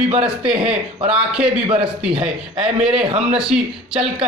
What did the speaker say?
भी बरसते हैं और आंखें भी बरसती है। ऐ मेरे हमनशी चल।